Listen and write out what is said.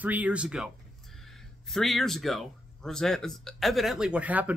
3 years ago. 3 years ago, Roseanne, evidently what happened.